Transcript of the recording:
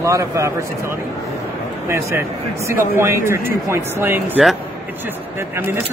A lot of versatility. Like I said, single point or 2-point slings. Yeah. It's just, I mean, this